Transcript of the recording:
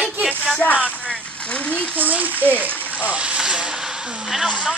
Link it, Shaq. We need to link it. Oh, snap. I know.